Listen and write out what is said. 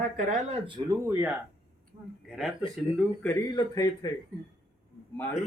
करायला झुलवूया, घरात सिंधू करील थय थय. माळू.